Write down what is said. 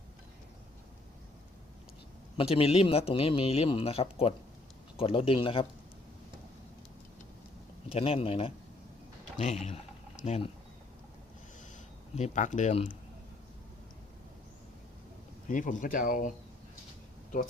มันจะมีลิ่มนะ ตรงนี้มีลิ่มนะครับ กดแล้วดึงนะครับ มันจะแน่นหน่อยนะ นี่แน่น นี่ปลั๊กเดิม ทีนี้ผมก็จะเอา ตัว